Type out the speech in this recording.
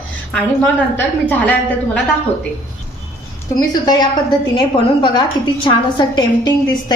आणि मग नंतर मी झाल्यानंतर तुम्हाला दाखवते. तुम्ही सुद्धा या पद्धतीने बनवून बघा, किती छान असं टेम्पटिंग दिसतंय.